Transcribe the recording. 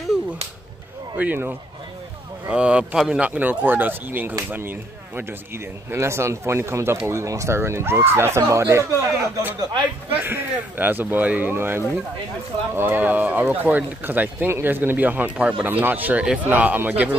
But you know, probably not gonna record us eating because, I mean, we're just eating. Unless something funny comes up or we gonna start running jokes. That's about it. That's about it, you know what I mean? I'll record because I think there's gonna be a hunt part, but I'm not sure. If not, I'm gonna give it.